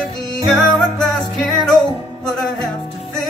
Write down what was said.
The hourglass can't hold what I have to fill.